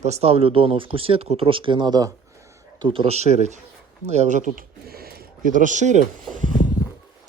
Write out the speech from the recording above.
Поставлю доновську сітку, трошки треба тут розширити. Ну, я вже тут підрозширив.